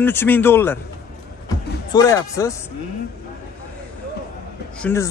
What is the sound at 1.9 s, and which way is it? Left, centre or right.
Speech, centre.